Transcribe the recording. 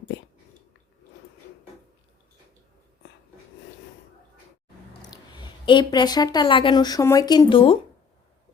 এই প্রেশারটা লাগানোর সময় কিন্তু।